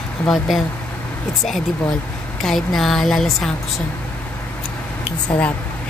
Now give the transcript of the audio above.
About, pero it's edible. Kahit na lalasahan ko siya. Ang sarap.